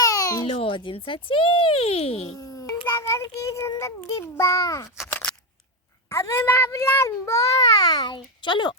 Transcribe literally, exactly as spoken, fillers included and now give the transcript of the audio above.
Lozenges আছে। টাকার কি সুন্দর ডিব্বা। আমি ভাবলাম বল। চলো।